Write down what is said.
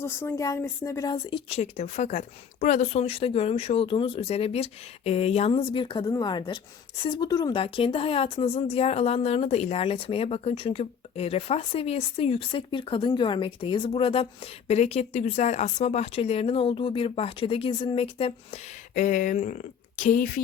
Fazlasının gelmesine biraz iç çektim fakat burada sonuçta görmüş olduğunuz üzere bir yalnız bir kadın vardır. Siz bu durumda kendi hayatınızın diğer alanlarını da ilerletmeye bakın çünkü refah seviyesi yüksek bir kadın görmekteyiz. Burada bereketli güzel asma bahçelerinin olduğu bir bahçede gezinmekte. Keyfi.